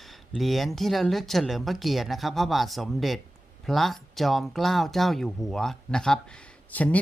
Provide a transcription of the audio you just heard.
เหรียญที่ระลึกเฉลิมพระเกียรตินะครับ พระบาทสมเด็จพระจอมเกล้าเจ้าอยู่หัวนะครับ ชนิด